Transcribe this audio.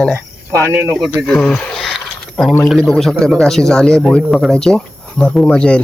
नाही. पाणी नको तिथे. आणि मंडळी बघू शकता, बघा अशी जाली आहे बोईट पकडायची, भरपूर मजा येईल.